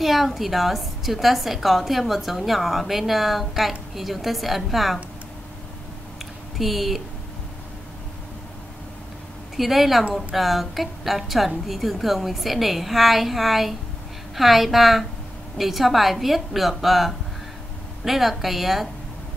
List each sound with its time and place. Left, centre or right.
0.0 s a woman's voice: centre
6.1 s a sound: centre
9.6 s a woman's voice: centre